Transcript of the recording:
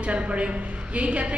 चल पड़े हो। यही कहते हैं।